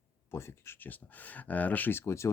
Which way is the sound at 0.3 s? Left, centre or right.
Left.